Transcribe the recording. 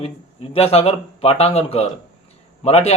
Vidyasagar Patangankar, Marathi.